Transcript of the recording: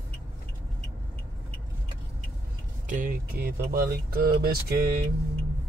Oke, kita balik ke base camp.